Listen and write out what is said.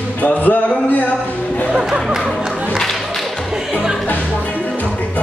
Базару нет.